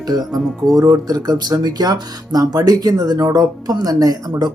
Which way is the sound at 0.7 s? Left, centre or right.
Right.